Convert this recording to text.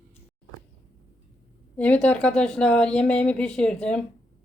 Evet arkadaşlar, yemeğimi pişirdim.